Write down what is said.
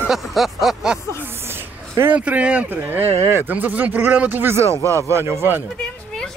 Entrem, entrem. Estamos a fazer um programa de televisão. Vá, venham, venham. Podemos mesmo?